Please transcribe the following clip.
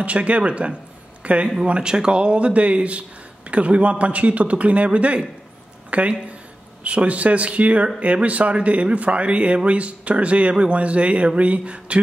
Check everything. Okay, we want to check all the days because we want Panchito to clean every day. Okay, so it says here every Saturday, every Friday, every Thursday, every Wednesday, every